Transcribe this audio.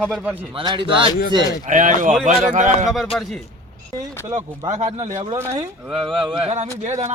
ખબર પડશે. મને તો આ જ છે. અરે આ જો થોડી વાર રહીને તમને ખબર પડશે. પેલો કુંભા ખાટનો લેબડો નહીં? હવે હવે હવે. અમે બે જણા.